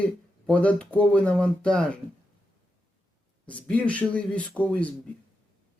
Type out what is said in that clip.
Податкове навантаження, збільшили військовий збір.